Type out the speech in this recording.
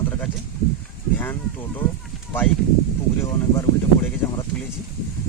আমাদের কাছে ভ্যান, টোটো, বাইক পুকুরে অনেকবার উল্টে পড়ে গেছে, আমরা তুলেছি।